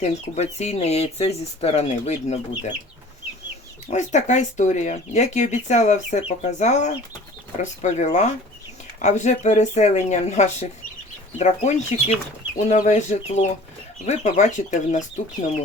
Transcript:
Інкубаційне яйце зі сторони, видно буде. Ось така історія. Як і обіцяла, все показала, розповіла. А вже переселення наших дракончиків у нове житло ви побачите в наступному.